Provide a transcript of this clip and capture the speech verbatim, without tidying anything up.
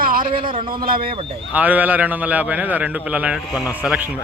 ఆరు వేల రెండు వందల యాభై పడ్డాయి. ఆరు వేల రెండు వందల యాభై అనేది ఆ రెండు పిల్లలు అనేవి కొన్నాం సెలక్షన్.